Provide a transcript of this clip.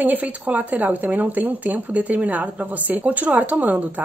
Tem efeito colateral e também não tem um tempo determinado pra você continuar tomando, tá?